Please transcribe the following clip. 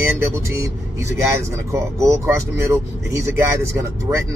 Double team. He's a guy that's going to go across the middle, and he's a guy that's going to threaten.